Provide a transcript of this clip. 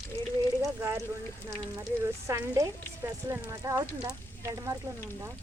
వేడి వేడిగా గారెలు వండుతున్నాను అనమాట. ఈరోజు సండే స్పెషల్ అనమాట. అవుతుందా? రెడ్ మార్క్లోనే ఉందా?